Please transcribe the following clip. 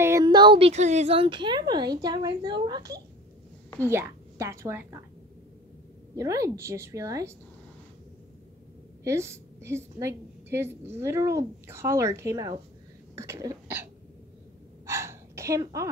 No, because he's on camera. Ain't that right, little Rocky? Yeah, that's what I thought. You know what I just realized? His literal collar came out. Came off.